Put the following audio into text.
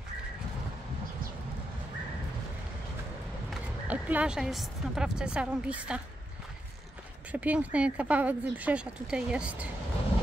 Ale plaża jest naprawdę zarąbista. Przepiękny kawałek wybrzeża tutaj jest.